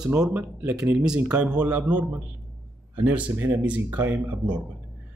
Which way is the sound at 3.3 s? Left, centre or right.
Right.